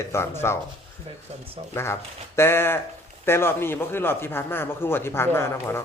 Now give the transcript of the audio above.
ตอนเช้า ได้ตอนเช้า นะครับ แต่รอบนี้บ่คือรอบที่ผ่านมา บ่คืองวดที่ผ่านมานะพ่อเนาะ